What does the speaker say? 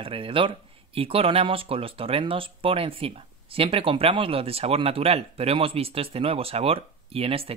Alrededor y coronamos con los torreznos por encima. Siempre compramos los de sabor natural, pero hemos visto este nuevo sabor y en este